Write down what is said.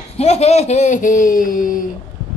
Hehehe.